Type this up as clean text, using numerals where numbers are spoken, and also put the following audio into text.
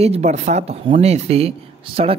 तेज बरसात होने से सड़क।